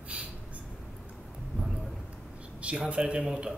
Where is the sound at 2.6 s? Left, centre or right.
Right.